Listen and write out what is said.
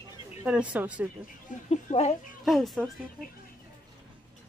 That is so stupid. What? That is so stupid.